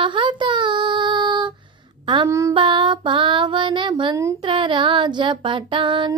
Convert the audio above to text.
అంబా పావన మంత్రరాజ పటాన.